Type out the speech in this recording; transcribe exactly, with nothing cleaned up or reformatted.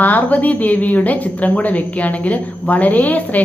പാർവതി ദേവിയുടെ ചിത്രം കൂടെ വെക്കുകയാണെങ്കിൽ വളരെ ശ്രേഷ്ഠ.